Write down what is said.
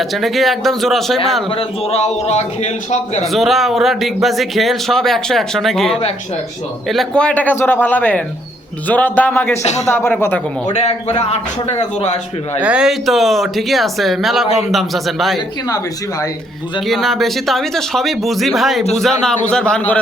আচ্ছা, এটা কি একদম জোড়াশয় মাল? একবারে জোড়া ওরা খেল সব গ্যারান্টি। জোড়া ওরা ডিগবাজি খেল সব 100 100 নাকি? সব 100 100। এটা কয় টাকা জোড়া ফালাবেন? জোড়ার দাম আগে শুনো, তারপরে কথা কমো। ওটা একবারে 800 টাকা জোড়া আসবে ভাই। এই তো ঠিকই আছে, মেলা কম দাম চাচ্ছেন ভাই। এটা কেনা বেশি ভাই, বুঝেন। কি না বেশি তো আমি তো সবই বুঝি ভাই, বুঝাও না বুঝার ভান করে।